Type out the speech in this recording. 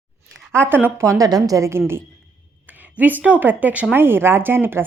అతను పొందడం జరిగింది. విష్ణువు ప్రత్యక్షమై రాజ్యాన్ని.